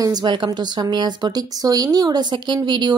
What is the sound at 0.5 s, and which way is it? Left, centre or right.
Speech, right.